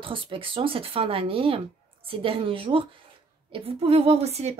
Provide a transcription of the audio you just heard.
Introspection, cette fin d'année, ces derniers jours. Et vous pouvez voir aussi les